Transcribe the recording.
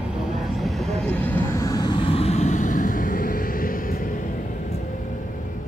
12 20.